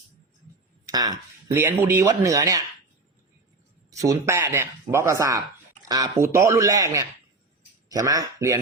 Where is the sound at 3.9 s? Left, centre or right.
Centre.